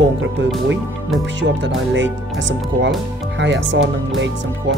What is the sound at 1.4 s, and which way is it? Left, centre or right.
Speech, right.